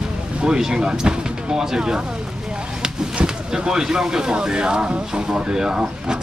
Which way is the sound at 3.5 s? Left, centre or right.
Centre.